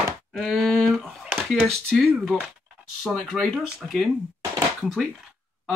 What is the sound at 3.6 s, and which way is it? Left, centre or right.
Speech, centre.